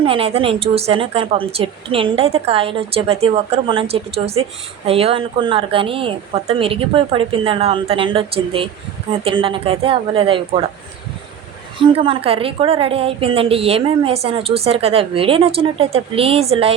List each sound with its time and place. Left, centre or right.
0.0 s a woman's voice: centre
11.8 s a woman's voice: centre